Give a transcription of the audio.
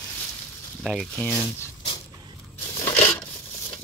Bag of cans.